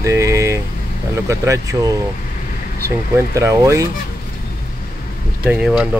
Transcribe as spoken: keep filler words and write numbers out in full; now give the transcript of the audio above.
De Alocatracho se encuentra hoy. Está llevando